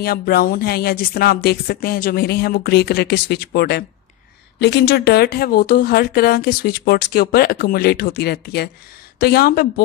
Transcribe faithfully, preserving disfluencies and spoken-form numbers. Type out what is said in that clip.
या ब्राउन है, या जिस तरह आप देख सकते हैं जो मेरे हैं वो ग्रे कलर के स्विच बोर्ड है। लेकिन जो डर्ट है वो तो हर तरह के स्विच बोर्ड्स के ऊपर अक्यूमुलेट होती रहती है। तो यहाँ पे।